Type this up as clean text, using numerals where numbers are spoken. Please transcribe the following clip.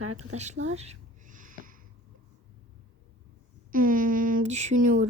Arkadaşlar. Düşünüyorum.